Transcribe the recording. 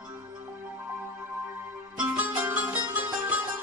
(no speech)